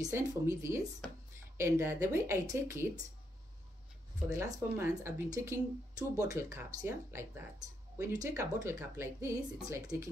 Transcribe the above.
She sent for me this, and the way I take it, for the last 4 months, I've been taking 2 bottle caps, yeah, like that. When you take a bottle cap like this, it's like taking